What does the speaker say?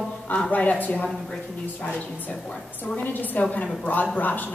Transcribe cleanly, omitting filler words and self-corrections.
right up to having a breaking news strategy and so forth. So we're going to just go kind of a broad brush.